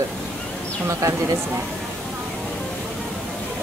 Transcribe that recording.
こんな感じですね。